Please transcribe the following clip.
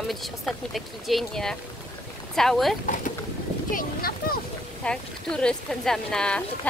Mamy dziś ostatni taki dzień cały. Dzień na plaży. Tak, który spędzamy na